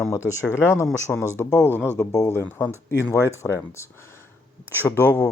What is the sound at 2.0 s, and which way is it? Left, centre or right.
Speech, left.